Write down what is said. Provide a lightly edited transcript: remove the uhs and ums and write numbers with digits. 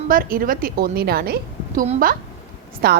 November 21-നാണ് തുമ്പ സ്ഥാപിതമായത്.